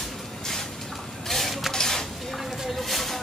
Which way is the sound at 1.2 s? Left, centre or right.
Centre.